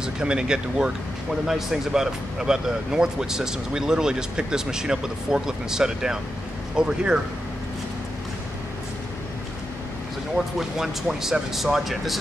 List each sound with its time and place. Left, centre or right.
0.0 s speech: centre
10.4 s speech: centre